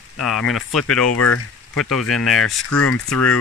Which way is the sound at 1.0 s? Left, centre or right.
Left.